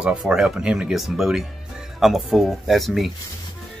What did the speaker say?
Off for helping him to get some booty. I'm a fool. That's me.